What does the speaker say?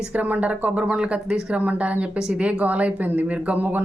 తీసుకురమ్మంటారా, కొబ్బరి బొండల కత్తి తీసుకురమ్మంటారా అని చెప్పేసి ఇదే గోల అయిపోయింది. మీరు గమ్ముగా.